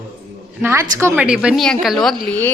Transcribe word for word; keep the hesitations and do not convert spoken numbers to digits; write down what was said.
ನಾಚ್ಕೊಂಬೇಡಿ, ಬನ್ನಿ ಅಂಕಲ್, ಹೋಗ್ಲಿ.